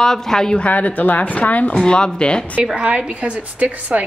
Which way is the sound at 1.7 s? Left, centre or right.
Centre.